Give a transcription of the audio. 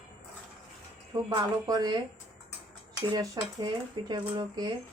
খুব ভালো করে শিরার সাথে পিঠাগুলোকে।